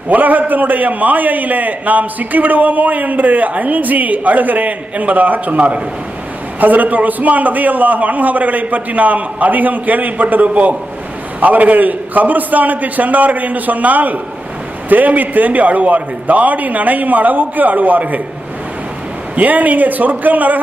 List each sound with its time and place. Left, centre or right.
0.1 s a man's voice: right
19.4 s a man's voice: right